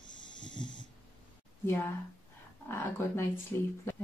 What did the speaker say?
Yeah, a good night's sleep.